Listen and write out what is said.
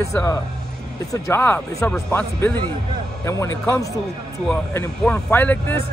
It's a job, it's a responsibility. And when it comes to an important fight like this,